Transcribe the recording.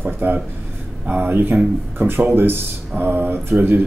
Like that. You can control this through a